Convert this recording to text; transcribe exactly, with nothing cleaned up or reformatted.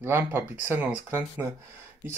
Lampa, biksenon skrętny i